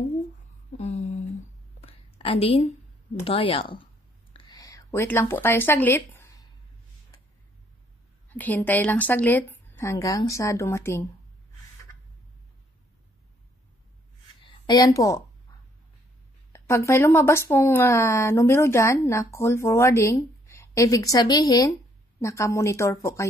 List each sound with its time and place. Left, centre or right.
0.7 s a sound: left
3.3 s a woman's voice: left
4.3 s a sound: centre
8.3 s speech: centre
14.4 s a woman's voice: centre
16.5 s speech: centre